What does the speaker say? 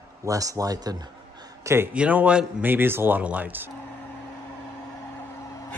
Less light than... Okay, you know what? Maybe it's a lot of lights.